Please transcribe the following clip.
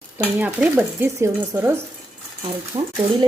તો અહીંયા આપણે બધી સેવનો સરસ આ રીતના તોડી.